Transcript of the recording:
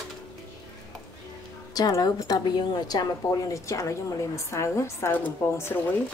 ចាឥឡូវបន្ទាប់ពីយើងចាំឲ្យពោតយើងត្រជាក់ឥឡូវយើងមកលាយម្សៅបំពងស្រួយ។